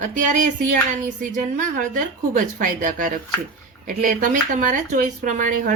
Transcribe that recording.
અત્યારે શિયાળાની સિઝનમાં હળદર ખૂબ જ ફાયદાકારક છે, એટલે તમે તમારા ચોઈસ પ્રમાણે.